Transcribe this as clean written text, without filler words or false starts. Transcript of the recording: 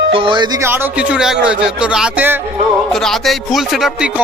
তো এদিকে আরো কিছু র্যাক রয়েছে। তো রাতে এই ফুল সেট আপটি।